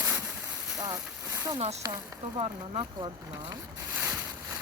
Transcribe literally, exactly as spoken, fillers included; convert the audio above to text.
Так, це наша товарна накладна.